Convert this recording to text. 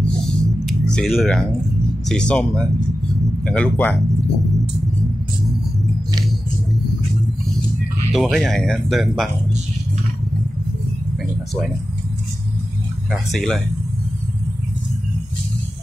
สีเหลืองสีส้มนะ อย่างกับลูกกวาด ตัวก็ใหญ่นะเดินเบา นี่สวยนะ หลากสีเลย